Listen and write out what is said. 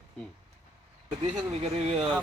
देशात वगैरे.